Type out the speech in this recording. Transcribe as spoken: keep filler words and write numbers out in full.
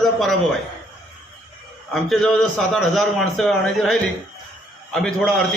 पराभव आहे. आमच्या जवळजवळ सात आठ हजार माणसं आणायची राहिली. आम्ही थोडा आर्थिक.